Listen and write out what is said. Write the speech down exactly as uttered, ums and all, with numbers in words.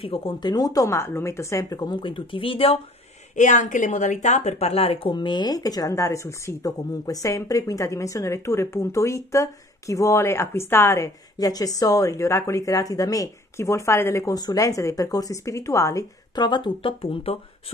Contenuto, ma lo metto sempre comunque in tutti i video, e anche le modalità per parlare con me, che c'è da andare sul sito comunque sempre, quinta dimensione letture punto it. Chi vuole acquistare gli accessori, gli oracoli creati da me, chi vuol fare delle consulenze, dei percorsi spirituali, trova tutto appunto su.